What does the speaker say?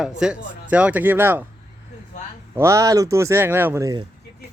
เสียออกจากคลิปแล้ว ว้าลุงตู่แซงแล้วมื้อนี้ คลิปที่